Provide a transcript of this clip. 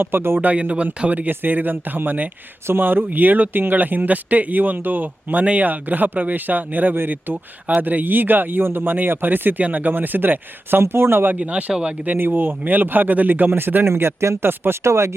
ಗೌಡ ಎನ್ನುವಂಥವರಿಗೆ ಸೇರಿದಂತಹ ಮನೆ. ಸುಮಾರು 7 ತಿಂಗಳ ಹಿಂದಷ್ಟೇ ಈ ಒಂದು ಮನೆಯ ಗೃಹ ಪ್ರವೇಶ ನೆರವೇರಿತ್ತು. ಆದರೆ ಈಗ ಈ ಒಂದು ಮನೆಯ ಪರಿಸ್ಥಿತಿಯನ್ನು ಗಮನಿಸಿದರೆ ಸಂಪೂರ್ಣವಾಗಿ ನಾಶವಾಗಿದೆ. ನೀವು ಮೇಲ್ಭಾಗದಲ್ಲಿ ಗಮನಿಸಿದರೆ ನಿಮಗೆ ಅತ್ಯಂತ ಸ್ಪಷ್ಟವಾಗಿ.